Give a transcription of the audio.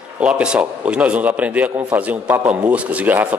Olá pessoal, hoje nós vamos aprender a como fazer um papa-moscas de garrafa.